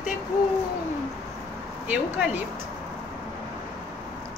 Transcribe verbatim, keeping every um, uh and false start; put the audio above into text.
Este cu eucalipt.